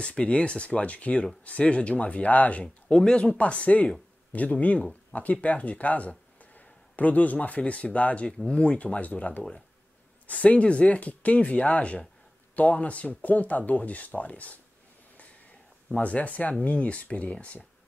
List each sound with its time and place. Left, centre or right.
0.0 s speech: centre
16.0 s speech: left